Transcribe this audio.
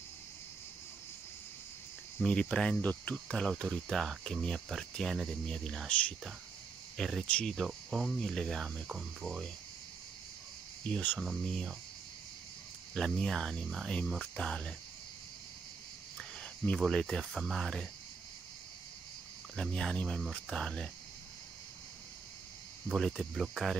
Mi riprendo tutta l'autorità che mi appartiene ed è mia di nascita e recido ogni legame con voi. Io sono mio, la mia anima è immortale. Mi volete affamare? La mia anima è immortale. Volete bloccare